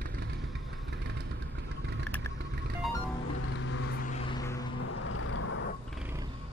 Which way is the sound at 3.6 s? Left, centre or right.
Left.